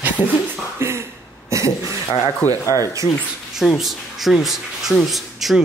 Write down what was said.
All right, I quit. All right, truce, truce, truce, truce, truce.